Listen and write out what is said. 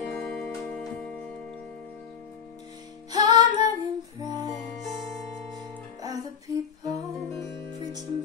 I'm not impressed by the people preaching.